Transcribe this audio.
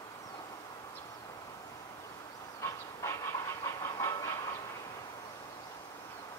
(no speech)